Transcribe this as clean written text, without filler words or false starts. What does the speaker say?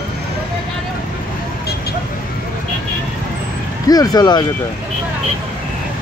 के चलाएको त?